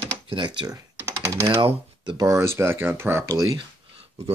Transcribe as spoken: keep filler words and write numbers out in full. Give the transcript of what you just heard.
connector. And now the bar is back on properly. We're going